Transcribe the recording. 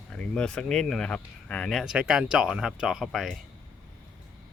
อันนี้เมื่อสักนิดนึงนะครับเนี้ยใช้การเจาะนะครับ เจาะเข้าไป